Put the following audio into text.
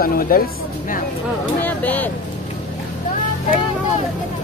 Sa noodles? Oo, mamaya, be.